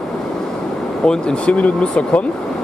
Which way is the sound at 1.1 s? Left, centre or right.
Centre.